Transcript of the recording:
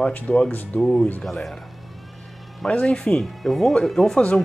Watch Dogs 2, galera. Mas enfim, eu vou fazer um